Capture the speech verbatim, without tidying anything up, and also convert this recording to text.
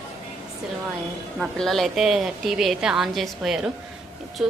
Cinema మా పిల్లలు అయితే టీవీ అయితే ఆన్ చేసిపోయారు. చూ.